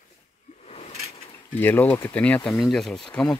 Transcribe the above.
Y el lodo que tenía también ya se lo sacamos.